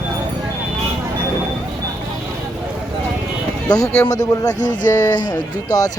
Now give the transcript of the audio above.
দর্শকের মধ্যে বলে রাখি যে জুতা।